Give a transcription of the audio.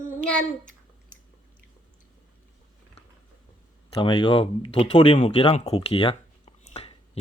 다음에 이거 도토리묵이랑 고기야.